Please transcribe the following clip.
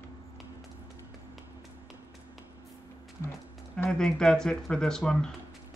I think that's it for this one.